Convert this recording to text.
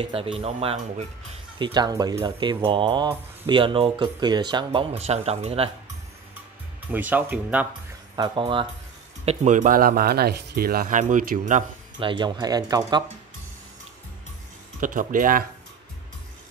Tại vì nó mang một cái trang bị là cái vỏ piano cực kỳ là sáng bóng và sang trọng như thế này. 16 triệu 5. Và con S10 ba La Mã này thì là 20 triệu 5, là dòng 2N cao cấp kết hợp DA.